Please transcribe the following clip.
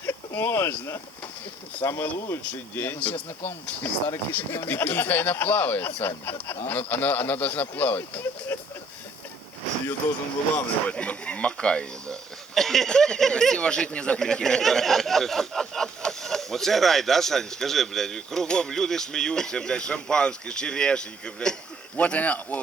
Можна. Самый лучший день. Ну, с чесноком старый Кишинев не Тихо, она плавает сами. Она должна плавать там. Ее должен вылавливать. Макай ее, да. Красиво жить не запретишь. Оце рай, да, Сань? Скажи, блядь, кругом люди сміються, блядь, шампанське, черешенька, блядь. Вот она,